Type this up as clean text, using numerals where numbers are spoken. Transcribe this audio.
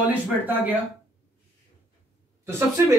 Knowledge बढ़ता गया। तो सबसे